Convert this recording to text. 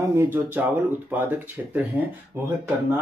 में जो चावल उत्पादक क्षेत्र हैं वो है